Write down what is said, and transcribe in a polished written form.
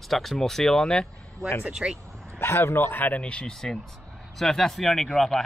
Stuck some more seal on there. Works a treat. Have not had an issue since. So if that's the only gripe I